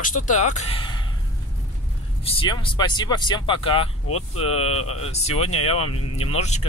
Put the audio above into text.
Что так. Всем спасибо, всем пока. Вот сегодня я вам немножечко